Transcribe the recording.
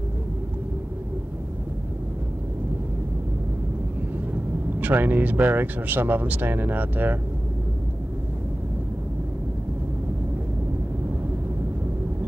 Trainees barracks, or some of them standing out there.